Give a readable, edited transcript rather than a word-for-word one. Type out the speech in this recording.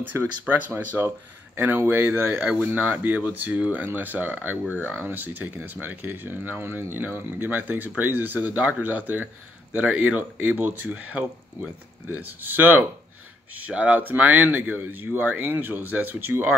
To express myself in a way that I would not be able to unless I were honestly taking this medication. And I want to, you know, give my thanks and praises to the doctors out there that are able to help with this. So, shout out to my indigos. You are angels. That's what you are.